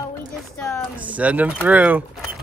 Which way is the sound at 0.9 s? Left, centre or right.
Centre.